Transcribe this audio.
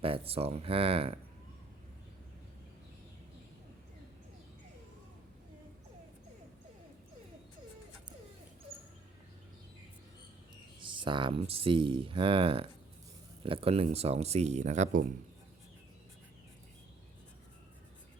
825 345 แล้วก็ 124 นะครับผม